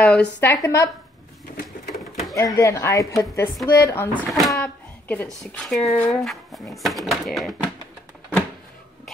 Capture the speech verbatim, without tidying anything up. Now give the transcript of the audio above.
So stack them up, and then I put this lid on top, get it secure. Let me see here.